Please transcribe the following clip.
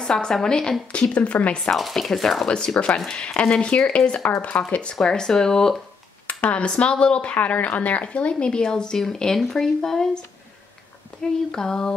Socks, I want to keep them for myself because they're always super fun. And then here is our pocket square. So a small little pattern on there. I feel like maybe I'll zoom in for you guys. There you go.